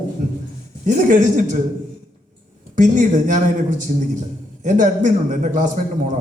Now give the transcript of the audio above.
ഇത് കഴിഞ്ഞിട്ട് പിന്നീട് ഞാൻ അതിനെക്കുറിച്ച് ചിന്തിക്കില്ല. എന്റെ അഡ്മിനുണ്ട്, എന്റെ ക്ലാസ്മേറ്റിന്റെ മോളാണ്.